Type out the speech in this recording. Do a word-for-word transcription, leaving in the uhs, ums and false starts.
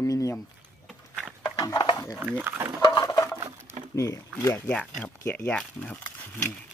มีเนียม แบบนี้ นี่แยกยากนะครับ แกะยากนะครับ